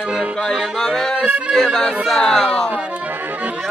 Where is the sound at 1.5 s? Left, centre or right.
Centre.